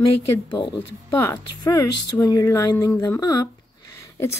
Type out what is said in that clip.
Make it bold. But first, when you're lining them up, it's